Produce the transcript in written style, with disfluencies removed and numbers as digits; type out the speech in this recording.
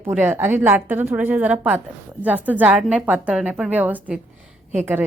पुऱ्या. आणि लाटताना थोड्याशा जरा जास्त जाड नाही, पातळ नाही, पण व्यवस्थित हे करायचं.